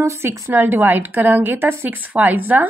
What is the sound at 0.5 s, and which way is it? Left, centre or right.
A woman's voice, right.